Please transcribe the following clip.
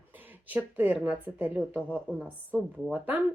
14 лютого у нас субота.